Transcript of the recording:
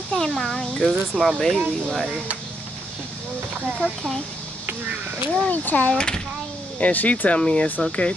Okay, Mommy. Because it's my baby, like. It's okay. Really tired. And she tell me it's okay.